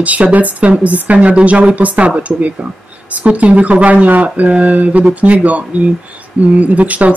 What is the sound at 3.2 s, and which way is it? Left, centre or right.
Speech, right.